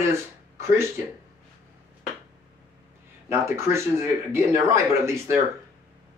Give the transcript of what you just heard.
Is Christian. Not the Christians are getting it right, but at least they're